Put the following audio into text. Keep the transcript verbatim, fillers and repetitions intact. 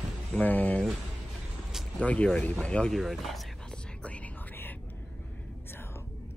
Man, y'all get ready, man. Y'all get ready. Guys are about to start cleaning over here. So.